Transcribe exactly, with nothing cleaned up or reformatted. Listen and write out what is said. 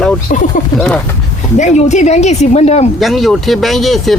เราเออ ยังอยู่ที่แบงค์ยี่สิบเหมือนเดิม ยังอยู่ที่แบงค์ยี่สิบ